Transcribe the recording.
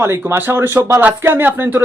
আলাইকুম, আশা করি সব ভালা। আজকে আমি আপনাইনতরে